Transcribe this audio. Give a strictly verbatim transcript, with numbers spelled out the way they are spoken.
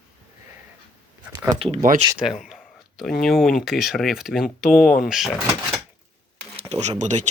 А тут, бачите, тонюнький шрифт, він тонше. Тоже буде.